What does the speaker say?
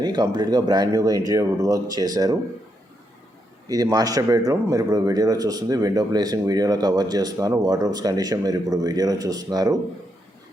కంప్లీట్గా బ్రాండ్ న్యూగా interior wood work చేశారు. ఇది మాస్టర్ బెడ్రూమ్. మీరు ఇప్పుడు వీడియోలో చూస్తుంది. విండో ప్లేసింగ్ వీడియోలో కవర్ చేస్తున్నాను. వార్డ్రోబ్స్ కండిషన్ మీరు ఇప్పుడు వీడియోలో చూస్తున్నారు.